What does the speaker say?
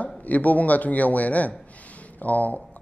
이 부분 같은 경우에는